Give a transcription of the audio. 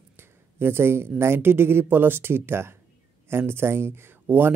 यो चाहिँ 90 degree plus theta and चाहिँ 1।